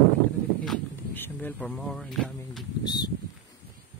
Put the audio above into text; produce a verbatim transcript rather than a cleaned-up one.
Click the notification notification bell for more incoming videos.